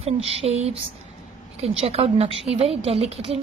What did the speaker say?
Different shapes. You can check out Nakshi very delicately.